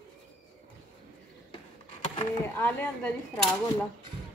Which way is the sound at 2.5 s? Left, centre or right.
Centre.